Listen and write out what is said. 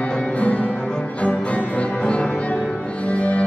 (no speech)